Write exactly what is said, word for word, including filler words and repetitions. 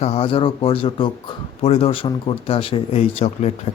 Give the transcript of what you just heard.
হাজারো পর্যটক পরিদর্শন করতে আসে এই চকলেট ফ্যাক্টরি।